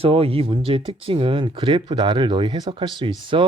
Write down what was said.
그래서 이 문제의 특징은 그래프 나를 너희 해석할 수 있어?